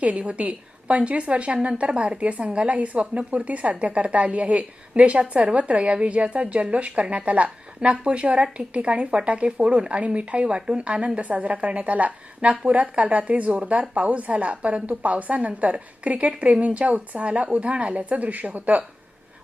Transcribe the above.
केली होती. 25 वर्षांनंतर भारतीय संघाला ही स्वप्नपूर्ती साध्य करता आली आहे. देशात सर्वत्र या विजयाचा जल्लोष करण्यात आला. नागपूर शहरात ठिकठिकाणी फटाके फोडून आणि मिठाई वाटून आनंद साजरा करण्यात आला. नागपुरात काल रात्री जोरदार पाऊस झाला, परंतु पावसानंतर क्रिकेटप्रेमींच्या उत्साहाला उधाण आल्याचं दृश्य होतं.